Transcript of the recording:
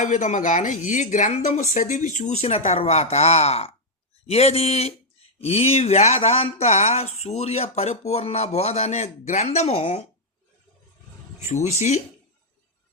విధముగానే ఈ గ్రంథము చదివి చూసిన తర్వాత, ఏది ఈ వేదాంత సూర్య పరిపూర్ణ బోధ అనే గ్రంథము చూసి.